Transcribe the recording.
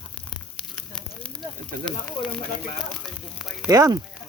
Ayan.